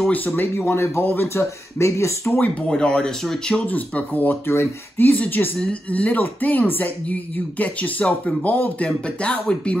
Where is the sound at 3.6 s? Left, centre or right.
Left.